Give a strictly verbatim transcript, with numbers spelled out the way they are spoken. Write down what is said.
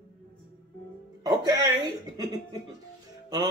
Okay.